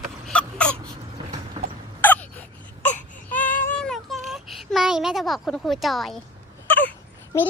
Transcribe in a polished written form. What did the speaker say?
ไม่แม่จะบอกคุณครูจอย มิ